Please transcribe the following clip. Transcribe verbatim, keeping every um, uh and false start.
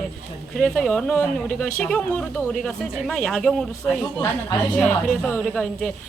그래서 연은 우리가 식용으로도 우리가 쓰지만 약용으로 쓰이고, 예, 그래서 우리가 이제.